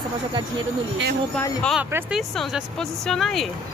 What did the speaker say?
Só pra jogar dinheiro no lixo. É roubar. Ó, presta atenção, já se posiciona aí.